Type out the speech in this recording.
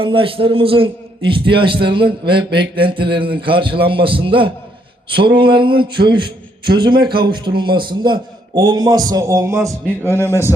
Vatandaşlarımızın ihtiyaçlarının ve beklentilerinin karşılanmasında, sorunlarının çözüme kavuşturulmasında olmazsa olmaz bir öneme.